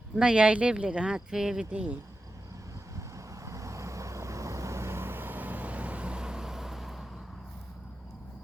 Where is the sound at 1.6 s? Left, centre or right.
Right.